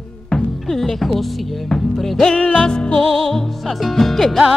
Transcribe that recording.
Lejos siempre de las cosas que la